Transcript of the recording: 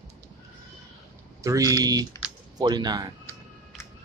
3:49.